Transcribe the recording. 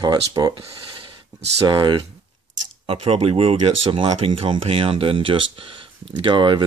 Tight spot. So I probably will get some lapping compound and just go over